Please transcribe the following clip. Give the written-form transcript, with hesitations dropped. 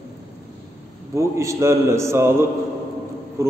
Bu işlerle sağlık.